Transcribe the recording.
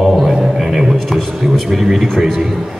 And it was really, really crazy.